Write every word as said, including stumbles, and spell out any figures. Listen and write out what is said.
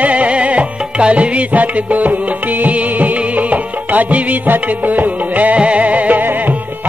कल भी सतगुरु सी, अज भी सतगुरु है।